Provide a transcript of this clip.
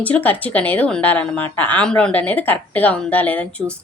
ఇంచులు ఖర్చుకు అనేది ఉండాలన్నమాట. ఆమ్ రౌండ్ అనేది కరెక్ట్గా ఉందా లేదని చూసుకో.